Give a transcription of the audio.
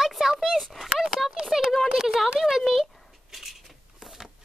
Like selfies? I have a selfie stick if you want to take a selfie with me.